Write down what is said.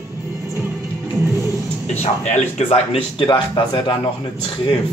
Ich habe ehrlich gesagt nicht gedacht, dass er da noch eine trifft.